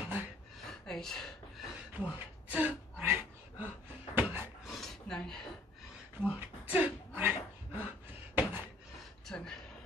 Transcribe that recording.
5, 8, 1, 2, 3, 4, 5, 9, 1, 2, 3, 4, 5, 10.